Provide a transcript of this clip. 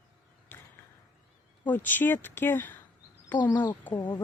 Очітки помилкових.